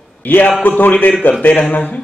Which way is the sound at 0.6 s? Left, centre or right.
Left.